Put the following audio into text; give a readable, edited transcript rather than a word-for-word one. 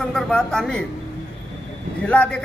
संदर्भात आम्ही जिल्हाधिकारी.